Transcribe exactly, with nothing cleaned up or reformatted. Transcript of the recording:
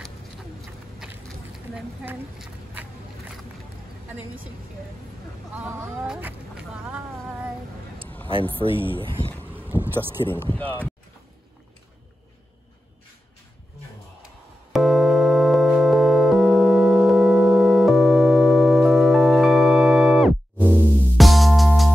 And then turn. And then you shake here. Aww. Bye. I'm free. Just kidding. No.